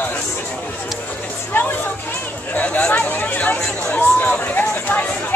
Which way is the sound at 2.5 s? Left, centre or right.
Left.